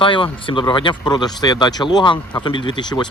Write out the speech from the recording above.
Вітаю, всім доброго дня. В продаж стає Dacia Logan. Автомобіль 2008.